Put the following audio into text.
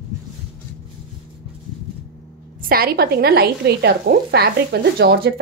Saree பார்த்தீங்கன்னா light வெயிட்டாக இருக்கும். ஃபேப்ரிக் வந்து ஜார்ஜெட்.